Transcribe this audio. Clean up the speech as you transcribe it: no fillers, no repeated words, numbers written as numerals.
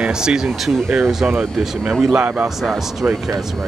And season 2 Arizona edition, man. We live outside Stray Cats right.